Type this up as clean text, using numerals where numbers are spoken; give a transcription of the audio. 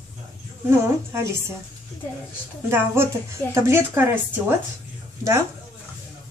Ну, Алисия. Да, что? Да, вот таблетка растет, да?